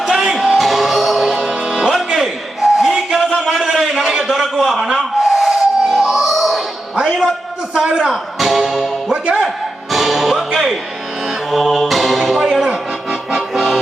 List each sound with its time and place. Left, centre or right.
0.1 s music: centre
3.3 s a sound: centre
4.5 s a sound: centre
6.9 s music: right
7.7 s a man's voice: centre
8.1 s music: centre
13.5 s accordion: centre